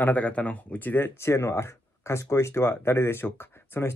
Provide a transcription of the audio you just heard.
あなた方のうちで知恵のある賢い人は誰でしょうか。その